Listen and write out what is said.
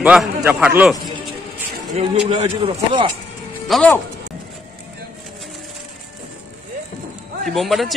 বাহ, যা ফাটলো। কি বোম ফাটাচ্ছিস?